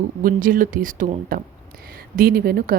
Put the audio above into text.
గుంజిళ్ళు తీస్తూ ఉంటాం. దీని వెనుక.